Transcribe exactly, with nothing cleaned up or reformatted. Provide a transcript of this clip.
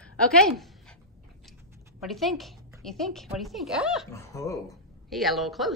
Okay. What do you think? You think? What do you think? Ah! Oh. He got a little close.